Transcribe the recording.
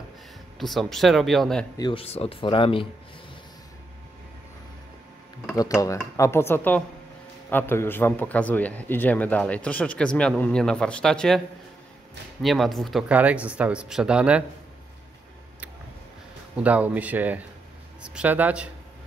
Tu są przerobione już z otworami. Gotowe. A po co to? A to już Wam pokazuję. Idziemy dalej. Troszeczkę zmian u mnie na warsztacie. Nie ma dwóch tokarek, zostały sprzedane. Udało mi się je sprzedać.